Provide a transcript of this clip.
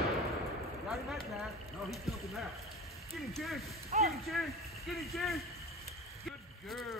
Got him that time. No, he's jumping out. Get him, Cherry. Get him, Cherry. Get him, Cherry. Good girl.